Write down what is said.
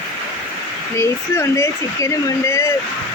ലേസും ഉണ്ട്, ചിക്കനുമുണ്ട്.